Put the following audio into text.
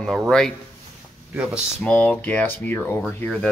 On the right, we do have a small gas meter over here.